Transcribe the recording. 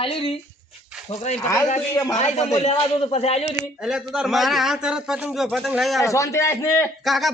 આલ્યું રી. છોકરાની પતંગ હાલ તું એ મારા આઈ તો હું લેવા જઉં તો પછી આલ્યું રી. એટલે તું તાર મારા હાલ તરત પતંગ જો, પતંગ લઈ આવો. એ શાંતિ રાખ ને. કાકા.